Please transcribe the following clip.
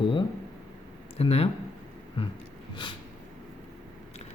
됐나요?